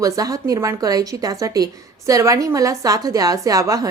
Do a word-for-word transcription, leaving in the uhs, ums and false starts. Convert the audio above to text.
वसाहत निर्माण करायची, त्यासाठी सर्वांनी मला साथ द्या, असे आवाहन.